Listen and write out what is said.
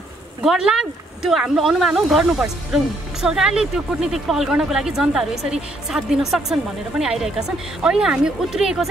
गर्ला, त्यो हाम्रो अनुमान हो, गर्नुपर्छ र सरकारले त्यो कूटनीतिक पहल गर्नको लागि जनताहरू यसरी साथ दिन सक्छन् भनेर पनि आइरहेका छन्। अहिले हामी उत्रिएको।